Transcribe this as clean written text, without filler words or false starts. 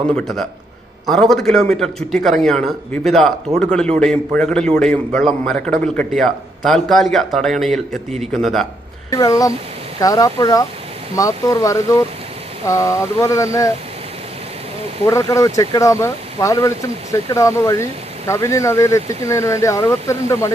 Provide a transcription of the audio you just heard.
തുറന്നുവിട്ടത്. 60 kilometre ചുറ്റിക്കറങ്ങിയാണ് വിവിധ തോടുകളിലൂടെയും പുഴകളിലൂടെയും വെള്ളം മരക്കടവിൽ കെട്ടിയ താൽക്കാലിക തടയണയിൽ എത്തിയിരിക്കുന്നത്. ഈ വെള്ളം കാരാപ്പുഴ, മാത്തൂർ, വരദൂർ, അതുപോലെ തന്നെ Koodalkadavu check dam, Palvelicham check dam വഴി കബനി നദിയിൽ എത്തിക്കുന്നതിന് വേണ്ടി 62 മണിക്കൂർ.